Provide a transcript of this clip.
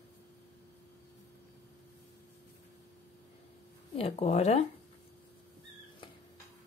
E agora,